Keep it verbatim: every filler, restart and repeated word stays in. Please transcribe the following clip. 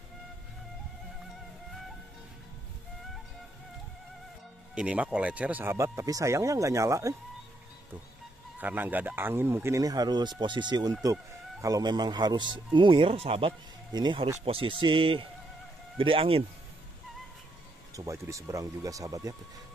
Ini mah kolecer sahabat, tapi sayangnya nggak nyala eh. Tuh, karena nggak ada angin mungkin ini harus posisi untuk kalau memang harus nguir sahabat, ini harus posisi gede angin. Coba itu di seberang juga sahabat ya.